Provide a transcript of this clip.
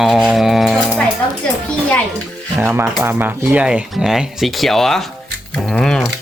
สงสัยต้องเจอพี่ใหญ่ เอามามามาพี่ใหญ่ไหนสีเขียวเหรอ่ะ